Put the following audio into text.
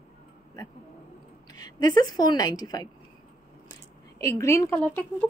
দেখো, this is 495। এই green কালারটা কিন্তু।